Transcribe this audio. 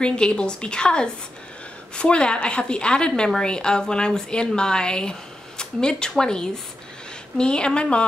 Green Gables because for that I have the added memory of when I was in my mid-20s, me and my mom